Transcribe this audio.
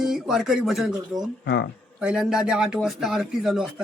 वारकरी भजन करतो. पहिल्यांदा आधी 8 वाजता आरती चालू असतात.